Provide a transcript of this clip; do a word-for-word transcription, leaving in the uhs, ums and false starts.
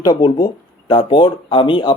বলবো, তারপর আমি।